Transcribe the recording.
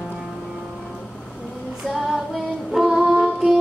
As I went walking.